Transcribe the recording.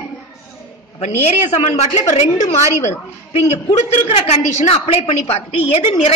அப்ப நேரிய சமன்பாட்டுல இப்ப ரெண்டு மாறி வருது. இப்ப இங்க கொடுத்திருக்கிற கண்டிஷனை அப்ளை பண்ணி பார்த்துட்டு எது நிறை